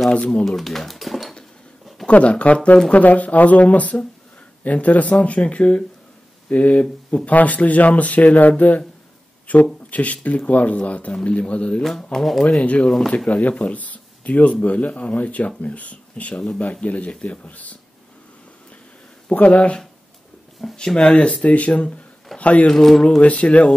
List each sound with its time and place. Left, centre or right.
0.1 s speech: left
0.5 s speech: centre
2.0 s speech: left
7.2 s speech: left
12.0 s speech: centre
12.6 s speech: left
19.3 s speech: left
20.7 s speech: centre; by 22.7 s left
22.7 s speech: centre
23.2 s speech: left